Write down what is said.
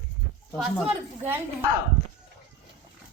பசுமாடு.